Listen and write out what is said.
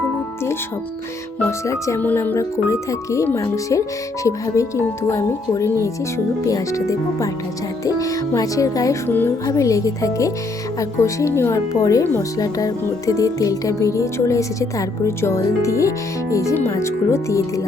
হলুদ দিয়ে সব মশলা যেমন আমরা করে থাকি মাংসের, সেভাবেই কিন্তু আমি করে নিয়েছি। শুধু পেঁয়াজটা দেবো বাটা, যাতে মাছের গায়ে সুন্দরভাবে লেগে থাকে। আর কষিয়ে নেওয়ার পরে মশলাটার মধ্যে দিয়ে তেলটা বেরিয়ে চলে এসেছে। তারপরে জল দিয়ে এই যে মাছগুলো দিয়ে দিলাম।